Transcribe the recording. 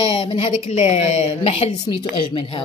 من هذاك المحل سميتو أجمل. ها.